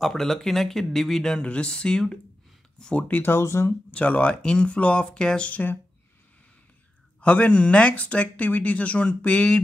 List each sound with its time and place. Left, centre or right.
0.0 s speech: centre
1.4 s speech: left
3.2 s speech: left
3.9 s speech: left
5.5 s speech: left
7.2 s speech: left